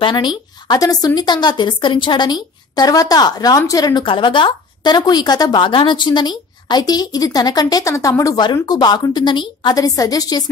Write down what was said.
చెప్పానని, అతను సున్నితంగా తిరస్కరించాడని, తర్వాత రామ్ చరణ్ ను కలవగా తనకు ఈ కథ బాగా నచ్చిందని, అయితే ఇది తనకంటే తన తమ్ముడు వరుణ్ కు బాగుంటుందని అతని సజెస్ట్ చేసిన.